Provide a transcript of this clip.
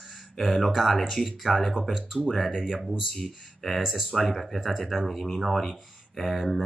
locale circa le coperture degli abusi sessuali perpetrati a danno di minori.